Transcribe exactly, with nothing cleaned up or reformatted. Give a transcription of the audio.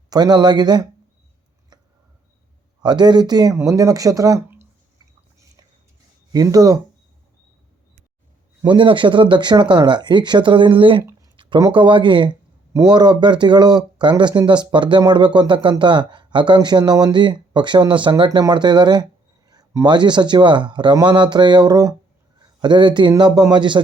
Final ಆಗಿದೆ. ಅದೇ ರೀತಿ ಮುಂದಿನ ಕ್ಷೇತ್ರ ಹಿಂದೂ ಮುಂದಿನ ಕ್ಷೇತ್ರ ದಕ್ಷಿಣ ಕನ್ನಡ. ಈ ಕ್ಷೇತ್ರದಲ್ಲಿ ಪ್ರಮುಖವಾಗಿ ಮೂವರು ಅಭ್ಯರ್ಥಿಗಳು ಕಾಂಗ್ರೆಸ್ನಿಂದ ಸ್ಪರ್ಧೆ ಮಾಡಬೇಕು ಅಂತಕ್ಕಂಥ ಆಕಾಂಕ್ಷೆಯನ್ನು ಹೊಂದಿ ಪಕ್ಷವನ್ನು ಸಂಘಟನೆ ಮಾಡ್ತಾ ಇದ್ದಾರೆ. ಮಾಜಿ ಸಚಿವ ರಮಾನಾಥ್ ರೈ ಅವರು, ಅದೇ ರೀತಿ ಇನ್ನೊಬ್ಬ ಮಾಜಿ ಸಚಿವ.